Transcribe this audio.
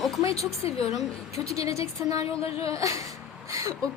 Okumayı çok seviyorum. Kötü gelecek senaryoları.